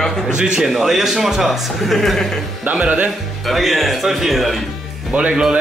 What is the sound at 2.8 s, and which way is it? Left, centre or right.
Speech, right.